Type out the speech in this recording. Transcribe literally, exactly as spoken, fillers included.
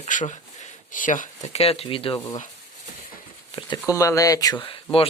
Так що, все, таке от відео було. Про таку малечу. Можна.